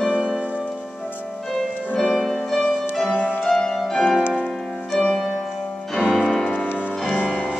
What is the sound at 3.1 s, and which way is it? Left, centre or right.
Music, left.